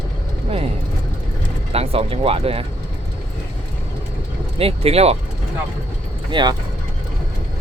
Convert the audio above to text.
แม่ ตังสองจังหวะด้วยนะ นี่ถึงแล้วเหรอ ครับ นี่เหรอ?